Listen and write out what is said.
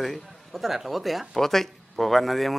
పోతారా అట్లా? పోతాయా? పోతాయి, పోవన్నది ఏముంది.